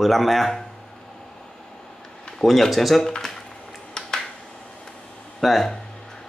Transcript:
15A của Nhật sản xuất. Đây.